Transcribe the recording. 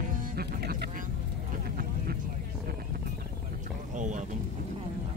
All of them.